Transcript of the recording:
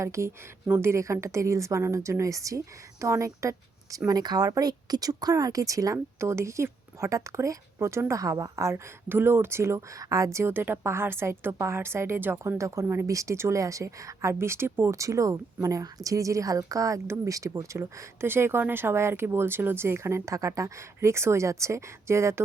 আর কি নদীর এখানটাতে রিলস বানানোর জন্য এসেছি। তো অনেকটা মানে খাওয়ার পরে কিছুক্ষণ আর কি ছিলাম, তো দেখি কি হঠাৎ করে প্রচণ্ড হাওয়া আর ধুলো উড়ছিল। আর যেহেতু এটা পাহাড় সাইড, তো পাহাড় সাইডে যখন তখন মানে বৃষ্টি চলে আসে। আর বৃষ্টি পড়ছিল, মানে ঝিরিঝিরি হালকা একদম বৃষ্টি পড়ছিল। তো সেই কারণে সবাই আর কি বলছিল যে এখানে থাকাটা রিস্ক হয়ে যাচ্ছে, যেহেতু এত।